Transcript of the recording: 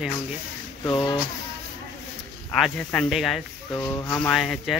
होंगे। तो आज है संडे गाइस, तो हम आए हैं चर्च।